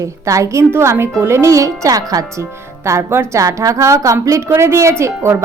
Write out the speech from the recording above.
তাই কিন্তু আমি কোলে নিয়েই চা খাচ্ছি। তারপর চা টা খাওয়া কমপ্লিট করে দিয়েছি। ওর।